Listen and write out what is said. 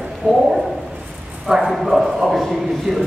Forward, back in front. Obviously, you can see the